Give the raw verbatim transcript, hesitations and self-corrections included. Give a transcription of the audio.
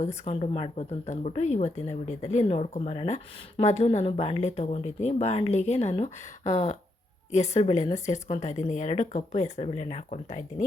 ಉಪಯೋಗಿಸ್ಕೊಂಡು ಮಾಡ್ಬೋದು ಅಂತ ಅಂದ್ಬಿಟ್ಟು ಇವತ್ತಿನ ವಿಡಿಯೋದಲ್ಲಿ ನೋಡ್ಕೊಂಬರೋಣ. ಮೊದಲು ನಾನು ಬಾಣಲೆ ತೊಗೊಂಡಿದ್ದೀನಿ. ಬಾಣಲಿಗೆ ನಾನು ಹೆಸರು ಬೇಳೆನ ಸೇರಿಸ್ಕೊತಾ ಇದ್ದೀನಿ. ಎರಡು ಕಪ್ಪು ಹೆಸರು ಬೇಳೆನ ಹಾಕ್ಕೊತಾ ಇದ್ದೀನಿ.